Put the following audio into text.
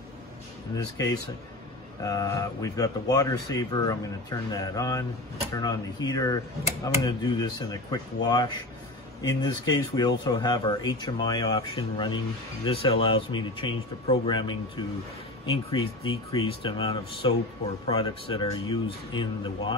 In this case, we've got the WaterSaver. I'm going to turn that on, turn on the heater. I'm going to do this in a quick wash. In this case, we also have our HMI option running. This allows me to change the programming to increase, decrease the amount of soap or products that are used in the wash.